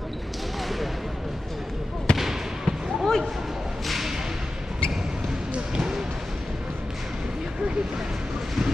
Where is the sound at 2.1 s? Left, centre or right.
Centre.